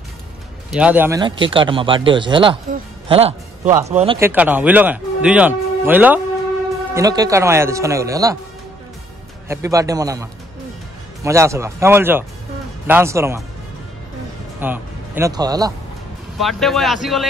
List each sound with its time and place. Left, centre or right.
0.7 s a man's voice: centre
4.2 s speech: centre
9.5 s speech: centre
11.2 s speech: centre
14.6 s speech: centre
16.3 s speech: centre